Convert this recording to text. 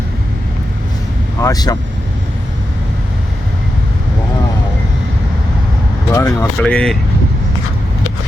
ஆஷம். பாருங்க மக்களே.